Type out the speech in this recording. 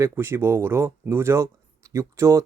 495억으로 누적 6조.